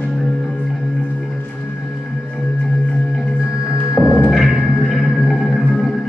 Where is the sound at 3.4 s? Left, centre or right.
Right.